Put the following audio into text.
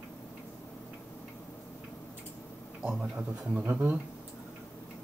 Und was hat er für ein Ribbel?